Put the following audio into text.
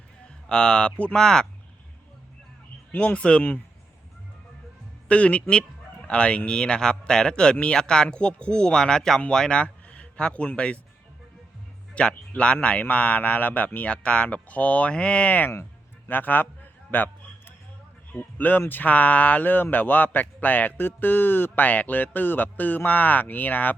พูดมาก ง่วงซึม ตื้อนิดๆอะไรอย่างนี้นะครับ แต่ถ้าเกิดมีอาการควบคู่มานะจำไว้นะ ถ้าคุณไปจัดร้านไหนมานะ แล้วแบบมีอาการแบบคอแห้งนะครับ แบบเริ่มชาเริ่มแบบว่าแปลกๆ ตื้อๆแปลกเลยตื้อแบบตื้อมากอย่างนี้นะครับ